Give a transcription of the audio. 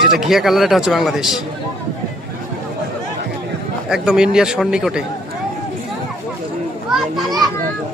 যেটা ঘিয়া কালার, এটা হচ্ছে বাংলাদেশ, একদম ইন্ডিয়ার সন্নিকটে।